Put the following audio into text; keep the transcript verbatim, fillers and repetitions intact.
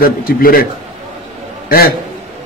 Tu pleurais. Eh.